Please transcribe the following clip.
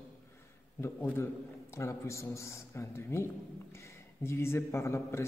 de O2 à la puissance 1 demi divisé par la pression.